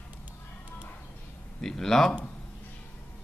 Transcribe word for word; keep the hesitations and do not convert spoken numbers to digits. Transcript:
Develop.